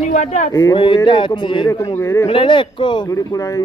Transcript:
Mubeereko, mubeereko, mubeereko. Muleleko. Tuli ku.